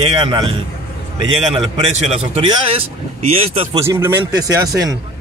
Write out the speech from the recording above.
Llegan al precio de las autoridades y estas pues simplemente se hacen.